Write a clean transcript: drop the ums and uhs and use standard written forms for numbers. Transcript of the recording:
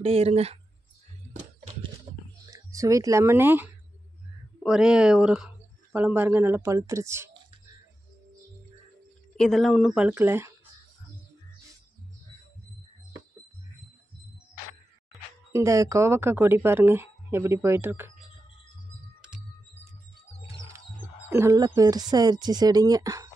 அப்படியே இருங்க. ஸ்வீட் லெமனே ஒரே ஒரு பழம் பாருங்கள், நல்லா பழுத்துருச்சு. இதெல்லாம் ஒன்றும் பழுக்கலை. இந்த கோவக்காய் கொடி பாருங்கள் எப்படி போயிட்டுருக்கு. நல்லா பெருசாகிருச்சு செடிங்க.